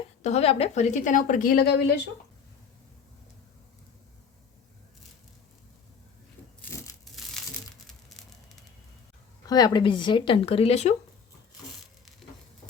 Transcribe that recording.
તો હવે આપણે ફરીથી તેના ઉપર ઘી લગાવી લઈશું. હવે આપણે બીજી સાઈડ ટર્ન કરી લઈશું.